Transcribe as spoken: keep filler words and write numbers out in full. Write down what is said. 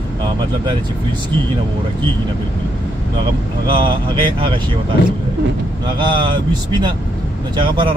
مطلب دا دی چې freeze کېږي نه، وره کېږي نه بالکل. نو هغه هغه هغه هغه شی ورته اچولی، نو هغه وي سپینه، نو چې هغه بره.